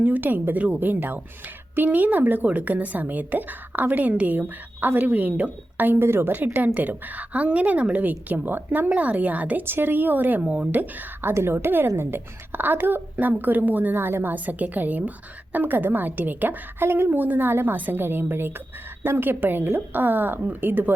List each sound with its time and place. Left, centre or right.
0.0 s a woman's voice: right